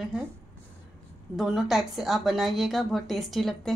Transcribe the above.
हैं। दोनों टाइप से आप बनाइएगा, बहुत टेस्टी लगते हैं।